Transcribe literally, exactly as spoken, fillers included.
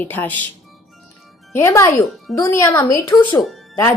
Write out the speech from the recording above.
મીઠાશ. હે બાયુ, દુનિયામાં મીઠું શું?